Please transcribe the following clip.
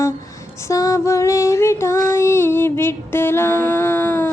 साबळे विठाई विठ्ठला.